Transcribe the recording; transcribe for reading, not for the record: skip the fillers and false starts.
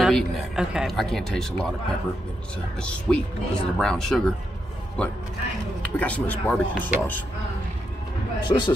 I've eaten that. Okay. I can't taste a lot of pepper. It's sweet because of the brown sugar. But we got some of this barbecue sauce. So this is